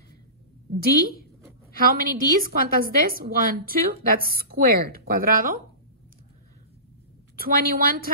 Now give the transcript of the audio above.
D, how many D's? ¿Cuántas D's? 1, 2, that's squared, cuadrado. 21.